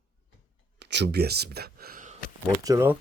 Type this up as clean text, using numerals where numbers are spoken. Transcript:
준비했습니다. 모쪼록.